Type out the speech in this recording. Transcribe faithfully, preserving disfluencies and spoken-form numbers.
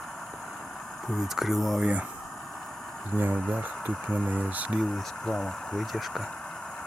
Повідкривав я, зняв дах. Тут в мене є зліва і справа витяжка.